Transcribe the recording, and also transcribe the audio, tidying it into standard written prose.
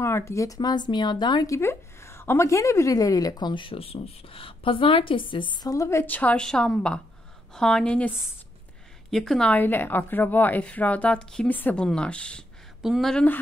Vardı, yetmez mi ya der gibi ama gene birileriyle konuşuyorsunuz. Pazartesi, salı ve çarşamba haneniz, yakın aile, akraba, efradat, kimse bunlar. Bunların